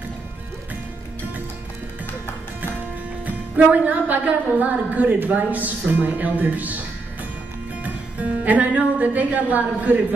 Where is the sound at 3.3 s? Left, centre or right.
Right.